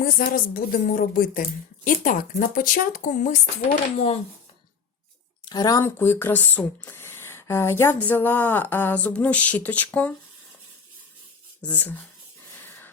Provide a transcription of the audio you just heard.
Ми зараз будемо робити? І так, на початку ми створимо рамку і красу. Я взяла зубну щіточку з